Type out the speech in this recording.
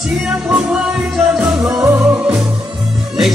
只因空虛在作弄。